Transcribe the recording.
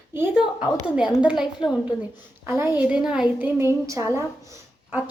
ఏదో అవుతుంది, అందరి లైఫ్లో ఉంటుంది. అలా ఏదైనా అయితే మేము చాలా.